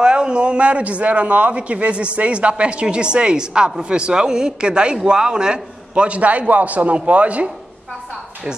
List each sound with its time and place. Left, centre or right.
0.0 s a man's voice: right